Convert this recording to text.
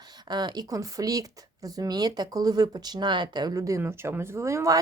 і конфлікт, розумієте, коли ви починаєте людину в чомусь звинувачувати,